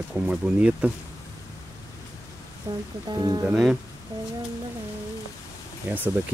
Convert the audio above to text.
Como é bonita. Linda, né? Essa daqui.